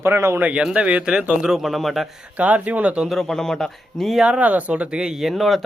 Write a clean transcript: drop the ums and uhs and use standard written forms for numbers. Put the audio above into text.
அப்புறம் நான் உன்னை எந்த விதத்துலையும் தொந்தரவு பண்ண மாட்டேன், கார்த்தியும் உன்னை தொந்தரவு பண்ண மாட்டான். நீ யாரும் அதை சொல்றதுக்கு? என்னோட